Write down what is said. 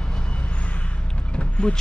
Bu.